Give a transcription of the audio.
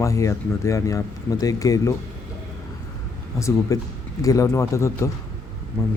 आहे आतमध्ये आणि आतमध्ये गेलो, असं गुफेत गेल्यावर वाटत होतं.